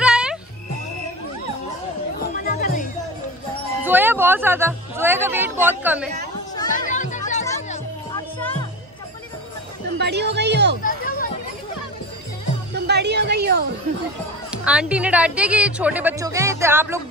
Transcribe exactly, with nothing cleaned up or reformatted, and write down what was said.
जोया बहुत ज्यादा, जोया का वेट बहुत कम है। तुम बड़ी हो गई हो, तुम बड़ी हो गई हो। आंटी ने डांट दिया कि छोटे बच्चों के, तो आप लोग।